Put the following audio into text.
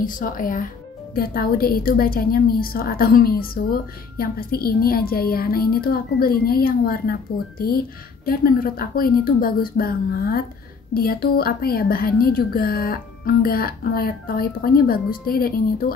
Miso ya. Gak tahu deh itu bacanya miso atau misu, yang pasti ini aja ya. Nah ini tuh aku belinya yang warna putih dan menurut aku ini tuh bagus banget. Dia tuh apa ya, bahannya juga enggak meletoy, pokoknya bagus deh. Dan ini tuh